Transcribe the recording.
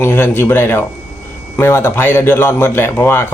งจั่งซั้นสิบ่ได้แล้ว ไม่ว่าแต่ไผแล้วเดือดร้อนหมดแหละ เพราะว่าเข